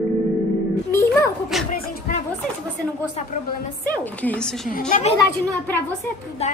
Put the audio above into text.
Minha irmã, eu comprei um presente pra você. Se você não gostar, problema é seu. Que é isso, gente? Na verdade, não é pra você, é pro